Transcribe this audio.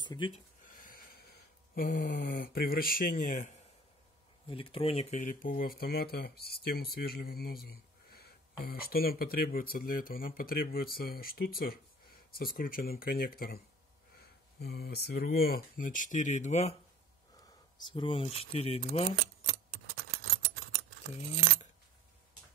Судить превращение электроника или полуавтомата в систему с вежливым нозовом. Что нам потребуется для этого? Нам потребуется штуцер со скрученным коннектором, сверло на 4,2, сверло на 4,2. Так.